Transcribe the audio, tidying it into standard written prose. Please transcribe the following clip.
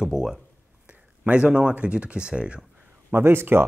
Boa. Mas eu não acredito que sejam. Uma vez que, ó,